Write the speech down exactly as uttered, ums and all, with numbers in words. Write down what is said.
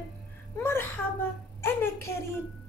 مرحبا، أنا كريم.